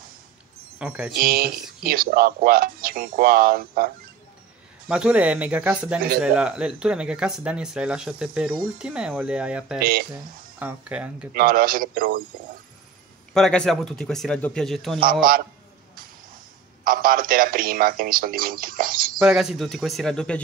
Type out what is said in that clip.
Ok, 5 Io sono a qua 50. Ma tu le megacasse, Dennis, tu le megacasse, Dennis, le hai lasciate per ultime o le hai aperte? Sì. Ah, ok, anche tu. No, le ho lasciate per ultime. Poi ragazzi, dopo tutti questi raddoppia gettoni. A parte la prima che mi sono dimenticato. Poi ragazzi, tutti questi raddoppia.